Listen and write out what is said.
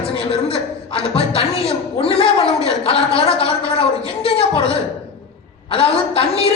பிரச்சனையில இருந்து அந்த போய் தண்ணி ஒண்ணுமே பண்ண முடியாது. கலர் கலரா கலர் கலரா வரும். எங்கெங்க போறது? அதாவது தண்ணீர்.